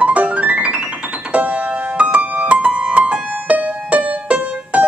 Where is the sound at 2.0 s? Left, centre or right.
Right.